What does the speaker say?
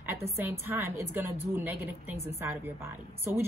At the same time, it's gonna do negative things inside of your body. So we